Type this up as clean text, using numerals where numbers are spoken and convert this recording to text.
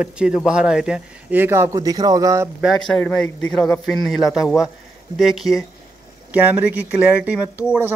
बच्चे जो बाहर आए थे, एक आपको दिख रहा होगा बैक साइड में, एक दिख रहा होगा फिन हिलाता हुआ। देखिए कैमरे की क्लैरिटी में थोड़ा सा।